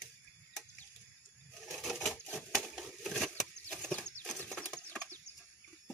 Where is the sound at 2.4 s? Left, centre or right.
Centre.